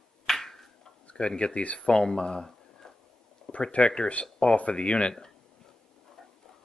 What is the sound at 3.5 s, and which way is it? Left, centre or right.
Speech, left.